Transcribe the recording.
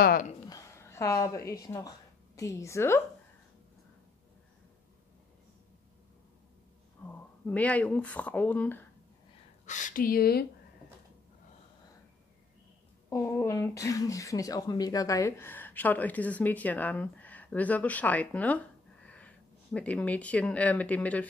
Dann habe ich noch diese Meerjungfrauenstil. Und die finde ich auch mega geil. Schaut euch dieses Mädchen an. Wisst ihr Bescheid, ne? Mit dem Mädchen, mit dem Mittelfinger.